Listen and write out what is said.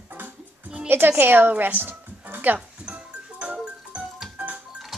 It's okay, I'll rest. Go.